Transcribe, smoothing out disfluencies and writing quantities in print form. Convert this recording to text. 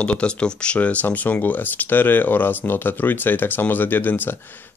Do testów przy Samsungu S4 oraz Note 3 i tak samo Z1.